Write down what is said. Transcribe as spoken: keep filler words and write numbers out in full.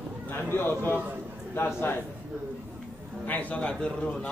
Na ndị ọzọ that side. Anyị sọ ga-adịrịrị unu na.